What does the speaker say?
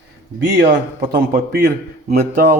Біа, потім папір, метал.